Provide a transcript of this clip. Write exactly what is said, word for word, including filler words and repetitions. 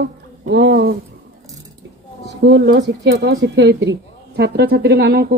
ଓ ସ୍କୁଲର ଶିକ୍ଷକ ଶିକ୍ଷୟିତ୍ରୀ ଛାତ୍ରଛାତ୍ରୀମାନଙ୍କୁ।